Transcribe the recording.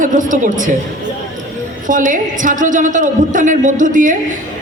বাধাগ্রস্ত করছে। ফলে ছাত্র জনতার অভ্যুত্থানের মধ্য দিয়ে।